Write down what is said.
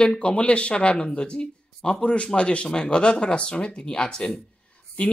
কমলেশ্বরানন্দজি, মহাপুরুষ মাঝের সময় গদাধর আশ্রমে তিনি আছেন। তিনি